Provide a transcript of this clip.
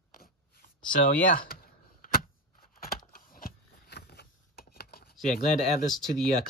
So yeah, glad to add this to the